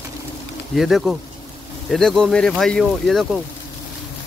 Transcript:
ये देखो, ये देखो मेरे भाइयों, ये देखो।